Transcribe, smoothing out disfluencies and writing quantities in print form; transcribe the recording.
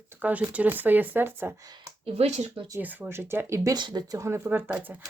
То кажуть, через своє серце і вичеркнути її своє життя, і більше до цього не повертатися.